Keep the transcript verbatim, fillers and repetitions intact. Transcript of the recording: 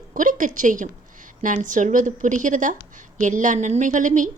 குறைக்கச் செய்யும். நான் சொல்வது புரிகிறதா? எல்லா நன்மைகளுமே.